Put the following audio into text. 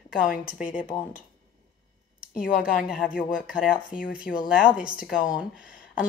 going to be their bond. You are going to have your work cut out for you if you allow this to go on.